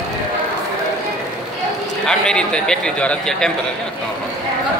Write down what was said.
આ કઈ રીતે બેટરી દ્વારા અત્યારે ટેમ્પરરી? હા.